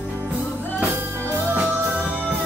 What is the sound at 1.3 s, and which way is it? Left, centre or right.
Music, right.